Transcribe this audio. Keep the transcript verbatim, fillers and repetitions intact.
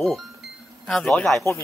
ล้อใหญ่โคตรมี